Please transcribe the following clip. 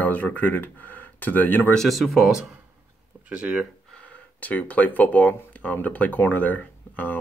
I was recruited to the University of Sioux Falls, which is here, to play football, to play corner there.